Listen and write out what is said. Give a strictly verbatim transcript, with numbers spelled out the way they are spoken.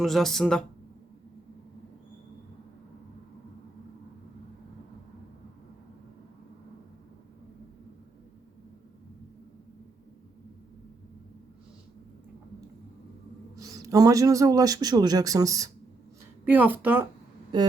Aslında. Amacınıza ulaşmış olacaksınız. Bir hafta.